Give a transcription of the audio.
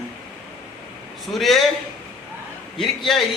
சூரியே இருக்கியா?